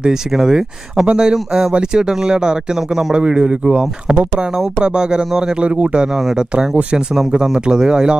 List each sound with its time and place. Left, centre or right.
0.3 s a man's voice: centre